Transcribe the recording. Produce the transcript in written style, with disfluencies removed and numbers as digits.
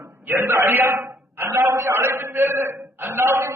எந்த அடியான் அல்லாஹ்வுடைய அழைப்பின் பேரில் அல்லாஹ்வுடைய